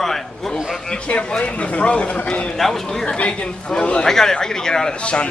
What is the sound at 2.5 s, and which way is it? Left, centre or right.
Speech, centre.